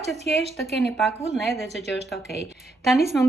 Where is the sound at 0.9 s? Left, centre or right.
Centre.